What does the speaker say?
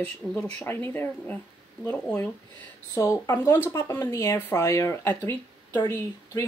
A little shiny there, a little oil. So I'm going to pop them in the air fryer at 330.